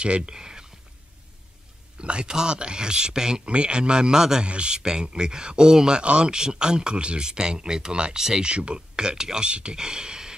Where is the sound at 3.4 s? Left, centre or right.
Right.